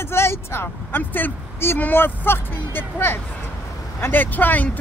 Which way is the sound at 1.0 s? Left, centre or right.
Left.